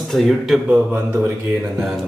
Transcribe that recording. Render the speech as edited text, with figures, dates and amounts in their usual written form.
YouTube ಬಾಂಧವರಿಗೆ ನನ್ನ.